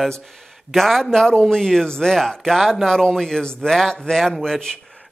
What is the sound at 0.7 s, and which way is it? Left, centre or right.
Speech, centre.